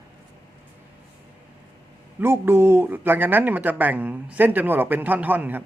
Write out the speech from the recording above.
ลูกดูหลังจากนั้นเนี่ยมันจะแบ่งเส้นจำนวนออกเป็นท่อนๆครับ